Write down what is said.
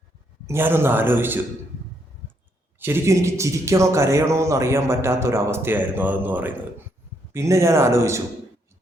ഞാനൊന്ന് ആലോചിച്ചു. ശരിക്കും എനിക്ക് ചിരിക്കണോ കരയണോ എന്നറിയാൻ പറ്റാത്തൊരവസ്ഥയായിരുന്നു അതെന്ന് പറയുന്നത്. പിന്നെ ഞാൻ ആലോചിച്ചു.